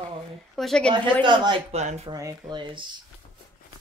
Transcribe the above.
Wish I could hit that like button for me, please.